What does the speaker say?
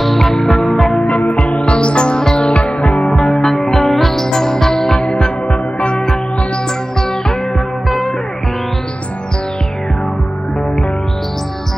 (no speech)